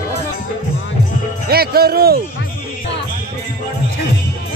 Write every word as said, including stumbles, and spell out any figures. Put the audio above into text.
ए करू.